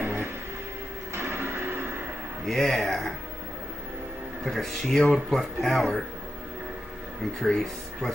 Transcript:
Yeah. It's like a shield plus power increase plus